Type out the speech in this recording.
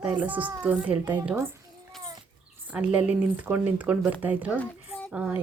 ಇಲ್ಲ, ಸುಸ್ತು ಅಂತ ಹೇಳ್ತಾಯಿದ್ರು. ಅಲ್ಲಲ್ಲಿ ನಿಂತ್ಕೊಂಡು ನಿಂತ್ಕೊಂಡು ಬರ್ತಾಯಿದ್ರು.